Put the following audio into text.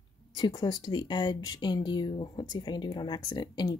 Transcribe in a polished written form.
too close to the edge and you, let's see if I can do it on accident, and you